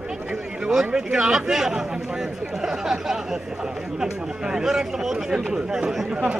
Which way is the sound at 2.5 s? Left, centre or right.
Centre.